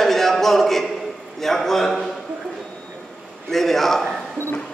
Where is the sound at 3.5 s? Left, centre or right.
Centre.